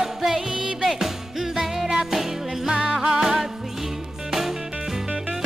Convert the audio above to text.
Baby, that I feel in my heart for you.